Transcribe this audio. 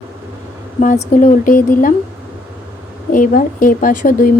মাছগুলো উল্টিয়ে দিলাম। এইবার এই পাশেও 2।